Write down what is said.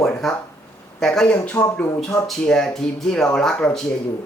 วดครับ แต่ก็ยังชอบดูชอบเชียร์ทีมที่เรารักเราเชียร์อยู่